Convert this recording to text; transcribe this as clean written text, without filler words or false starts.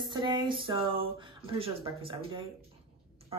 Today, so I'm pretty sure it's breakfast every day.